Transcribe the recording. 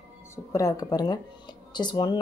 சூப்பராக இருக்குது பாருங்கள். ஜஸ்ட் 1.